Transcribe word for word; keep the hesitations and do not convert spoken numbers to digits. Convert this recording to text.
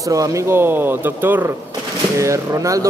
Nuestro amigo doctor eh, Ronaldo.